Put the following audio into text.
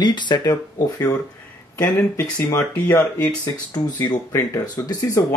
Complete setup of your Canon Pixma TR8620 printer. So this is a